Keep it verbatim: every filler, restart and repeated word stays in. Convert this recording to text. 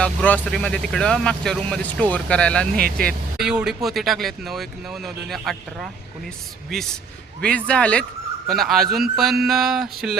ग्रॉसरीमध्ये तिकडं मागच्या रूममध्ये स्टोअर करायला न्यायचे आहेत. एवढी पोते टाकलेत, नऊ एक नऊ, नऊ दोन अठरा, एकोणीस, वीस, वीस झालेत, पण अजून पण अं, शिल्लक.